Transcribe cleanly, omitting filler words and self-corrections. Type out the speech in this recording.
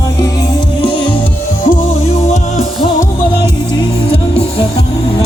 ผู้อยู่ว่าเขาบ่ได้จริงจังก็ตั้งหน้